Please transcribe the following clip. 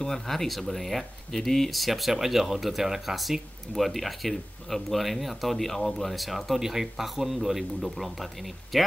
Hitungan hari sebenarnya ya. Jadi siap-siap aja holder Terra Classic buat di akhir bulan ini atau di awal bulan Desember atau di akhir tahun 2024 ini. Ya.